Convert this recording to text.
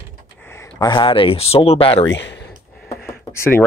I had a solar battery sitting right